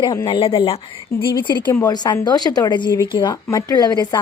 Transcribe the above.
നല്ലതല്ല. ജീവിച്ചിരിക്കുമ്പോൾ സന്തോഷത്തോടെ ജീവിക്കുക, മറ്റുള്ളവരെ.